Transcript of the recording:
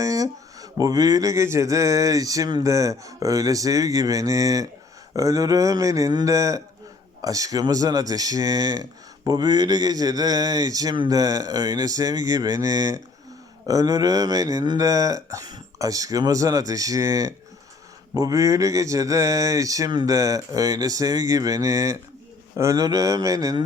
Bu büyülü gecede içimde öyle sevgi beni. Ölürüm elinde aşkımızın ateşi. Bu büyülü gecede içimde öyle sevgi beni. Ölürüm elinde aşkımızın ateşi. Bu büyülü gecede içimde öyle sevgi beni. Ölürüm elinde.